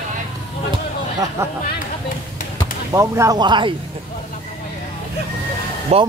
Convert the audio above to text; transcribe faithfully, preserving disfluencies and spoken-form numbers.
Bông ra ngoài. Bông.